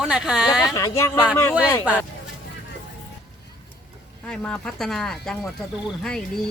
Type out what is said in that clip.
นะคะ แล้วก็หายากมากๆด้วย ฝาก ให้มาพัฒนาจังหวัดสตูลให้ดี